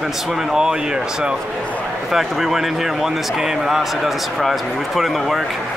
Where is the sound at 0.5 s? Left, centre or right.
Centre.